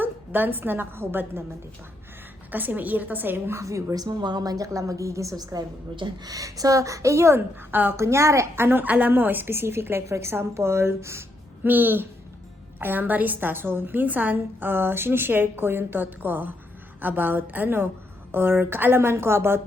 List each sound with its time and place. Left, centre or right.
0.0 s a woman's voice: right
2.5 s a woman's voice: right
3.6 s speech: right
3.9 s a woman's voice: right
7.7 s a woman's voice: right
7.9 s a woman's voice: right
8.8 s a woman's voice: right
11.6 s a woman's voice: right